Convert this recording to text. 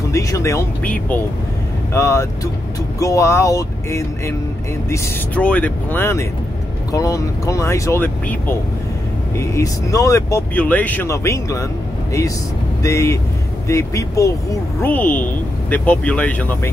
Condition their own people to go out and destroy the planet, colonize all the people. It's not the population of England, it's the people who rule the population of England.